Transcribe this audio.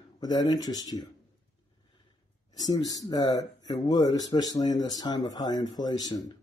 Would that interest you? It seems that it would, especially in this time of high inflation.